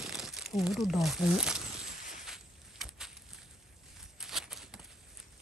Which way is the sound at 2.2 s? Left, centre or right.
Centre.